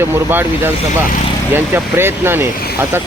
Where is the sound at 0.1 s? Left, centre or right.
Right.